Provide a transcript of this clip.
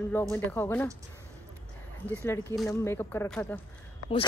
Blog में देखा होगा ना, जिस लड़की ने मेकअप कर रखा था।